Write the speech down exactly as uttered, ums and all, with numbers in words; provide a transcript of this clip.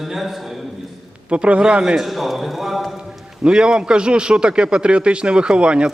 Занять свое место. По програмі. Я зачитал регламент. Ну, я вам кажу, що таке патріотичне виховання.